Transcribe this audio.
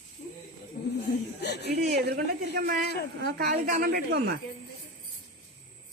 ఇది ఎదురుకుంటే తిరిగమ్మా, కాళ్ళు దండం పెట్టుకోమ్మా.